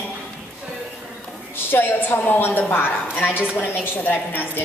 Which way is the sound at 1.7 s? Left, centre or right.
Left.